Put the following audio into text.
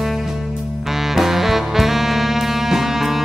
(no speech)